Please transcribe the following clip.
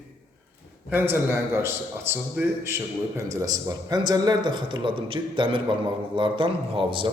Pəncərələrin qarşısı açıqdır, işıqlı pəncərəsi var. Pəncərələr də xatırladım ki, dəmir barmaqlıqlardan mühafizə.